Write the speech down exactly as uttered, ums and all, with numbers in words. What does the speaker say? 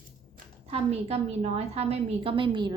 ถ้ามีก็มีน้อย ถ้าไม่มีก็ไม่มี